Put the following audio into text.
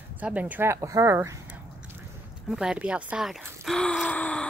So I've been trapped with her. I'm glad to be outside.